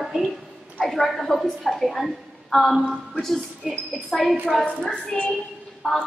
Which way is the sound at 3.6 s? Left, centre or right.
Centre.